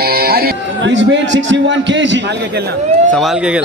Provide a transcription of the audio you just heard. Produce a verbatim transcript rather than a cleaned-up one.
His weight sixty-one kilograms. संभाल के खेलना।